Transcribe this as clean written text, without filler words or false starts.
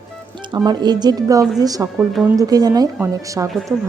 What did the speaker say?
আমার এজেড ব্লগসের সকল বন্ধুকে জানাই অনেক স্বাগত।